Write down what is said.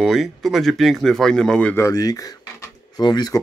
Tu będzie piękny, fajny, mały dalik. Stanowisko.